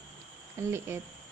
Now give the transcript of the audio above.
Ang liit.